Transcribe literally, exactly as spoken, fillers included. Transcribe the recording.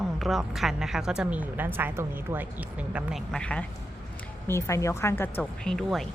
รอบคันนะคะ ก็จะมีอยู่ด้านซ้ายตรงนี้ด้วยอีกหนึ่งตำแหน่งนะคะ มีไฟเลี้ยวข้างกระจกให้ด้วย